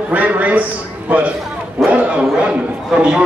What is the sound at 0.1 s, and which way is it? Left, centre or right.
A man's voice, right.